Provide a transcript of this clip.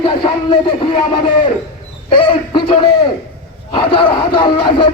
সামনে দেখি আমাদের এই পিছনে হাজার হাজার লাইসেন্স।